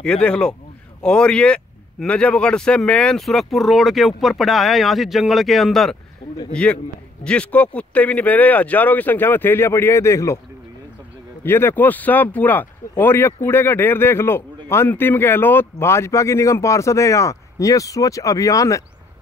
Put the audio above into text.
ये देख लो। और ये नजफगढ़ से मेन सुरखपुर रोड के ऊपर पड़ा है, यहाँ से जंगल के अंदर। ये जिसको कुत्ते भी नहीं भेरे, हजारों की संख्या में थैलियां पड़ी है, ये देख लो। ये देखो सब पूरा। और ये कूड़े का ढेर देख लो। अंतिम गहलोत भाजपा की निगम पार्षद है यहाँ। ये स्वच्छ अभियान।